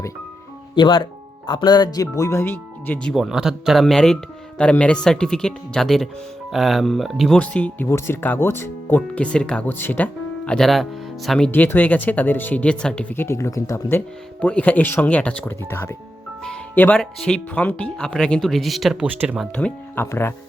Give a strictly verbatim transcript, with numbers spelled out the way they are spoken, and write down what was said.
এবার আপনারা যে বৈবাহিক যে জীবন, অর্থাৎ যারা ম্যারিড তারা ম্যারেজ সার্টিফিকেট, যাদের ডিভোর্সি ডিভোর্সির কাগজ, কোর্ট কেসের কাগজ সেটা, আর যারা স্বামী ডেথ হয়ে গেছে তাদের সেই ডেথ সার্টিফিকেট, এগুলো কিন্তু আপনাদের এর সঙ্গে অ্যাটাচ করে দিতে হবে। এবার সেই ফর্মটি আপনারা কিন্তু রেজিস্টার পোস্টের মাধ্যমে আপনারা।